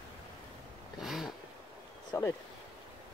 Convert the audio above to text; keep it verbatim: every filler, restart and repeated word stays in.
Look at that. Solid.